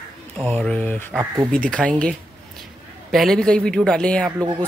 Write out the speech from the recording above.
और आपको भी दिखाएंगे। पहले भी कई वीडियो डाले हैं आप लोगों को।